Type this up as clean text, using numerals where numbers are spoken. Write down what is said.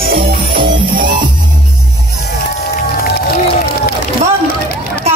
Vâng.